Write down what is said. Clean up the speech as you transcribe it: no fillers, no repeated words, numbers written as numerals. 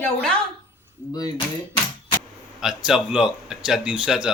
एवढा? Bye bye. आजचा blog, आजच्या दिवसाचा.